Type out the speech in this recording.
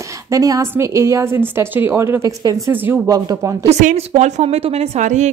Then he asked me areas in statutory audit of expenses you worked upon. तो same small form में तो मैंने सारे ही।